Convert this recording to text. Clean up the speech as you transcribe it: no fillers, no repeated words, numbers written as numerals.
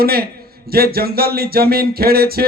જે જંગલની જમીન ખેડે છે.